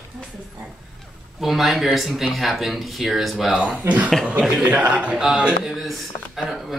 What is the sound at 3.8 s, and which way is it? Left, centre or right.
Speech, right.